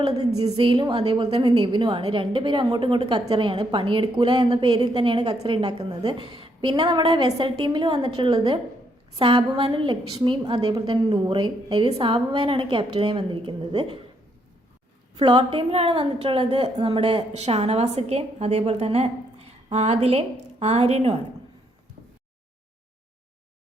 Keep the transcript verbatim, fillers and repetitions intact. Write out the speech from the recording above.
ഉള്ളത് ജിസേലും അതേപോലെ തന്നെ നെവിനുമാണ്. രണ്ടുപേരും അങ്ങോട്ടും ഇങ്ങോട്ടും കച്ചറയാണ്. പണിയെടുക്കൂല എന്ന പേരിൽ തന്നെയാണ് കച്ചറ ഉണ്ടാക്കുന്നത്. പിന്നെ നമ്മുടെ വെസൽ ടീമിൽ വന്നിട്ടുള്ളത് സാബുമാനും ലക്ഷ്മിയും അതേപോലെ തന്നെ നൂറയും. അതിൽ സാബുമാനാണ് ക്യാപ്റ്റനായി വന്നിരിക്കുന്നത്. ഫ്ലോർ ടീമിലാണ് വന്നിട്ടുള്ളത് നമ്മുടെ ഷാനവാസക്കയും അതേപോലെ തന്നെ ആദിലയും ആര്യനുമാണ്.